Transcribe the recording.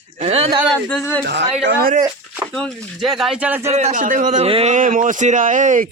তুমি যে গাড়ি চালাচ্ছে তার সাথে কথা বলো। এ মসিরা এই।